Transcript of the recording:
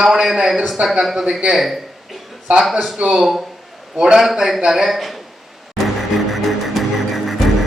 ಚುನಾವಣೆಯನ್ನ ಎದುರಿಸ್ತಕ್ಕಂಥದಕ್ಕೆ ಸಾಕಷ್ಟು ಓಡಾಡ್ತಾ ಇದ್ದಾರೆ.